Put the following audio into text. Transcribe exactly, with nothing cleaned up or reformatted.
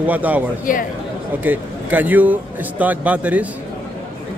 Watt hours. Yeah. Okay. Can you stack batteries?